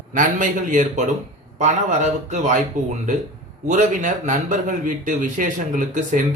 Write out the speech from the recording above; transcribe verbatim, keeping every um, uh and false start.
நன்மைகள் ஏற்படும். பண வரவுக்கு வாய்ப்பு உண்டு. உறவினர் நண்பர்கள் வீட்டு விசேஷங்களுக்கு சென்று.